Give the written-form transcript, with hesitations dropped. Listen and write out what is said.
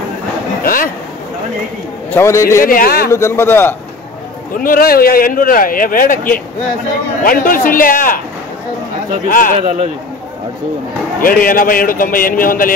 780, 880. 90, 800 ಬೇಡ. 1 2 ಇಲ್ಲ. 780, 790, 800.